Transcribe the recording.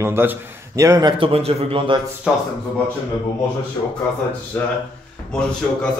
Wyglądać. Nie wiem, jak to będzie wyglądać z czasem, zobaczymy, bo może się okazać, że